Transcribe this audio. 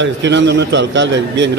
Gestionando nuestro alcalde bien.